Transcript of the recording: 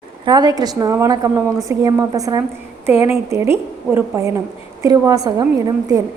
ராதே கிருஷ்ணா, வணக்கம். நான் உங்கள் சுகியம்மா பேசுகிறேன். தேனை தேடி ஒரு பயணம், திருவாசகம் எனும் தேன்.